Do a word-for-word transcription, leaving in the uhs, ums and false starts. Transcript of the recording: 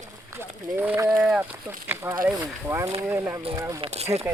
લે, આ તો મારે ઊંઘવાનું એ ના મેળા મચ્છે.